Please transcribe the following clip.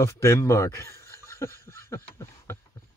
Of Denmark.